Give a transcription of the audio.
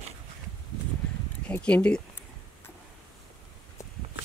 Okay, you can do.